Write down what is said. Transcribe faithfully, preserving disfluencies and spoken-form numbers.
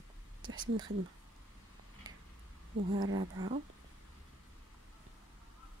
تحت من الخدمة. وها الرابعة.